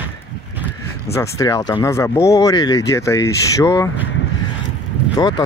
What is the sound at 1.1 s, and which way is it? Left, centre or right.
Speech, centre.